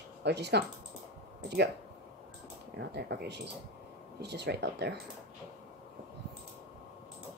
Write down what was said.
Oh, she's gone. Where'd you go? You're not there. Okay, she's just right out there.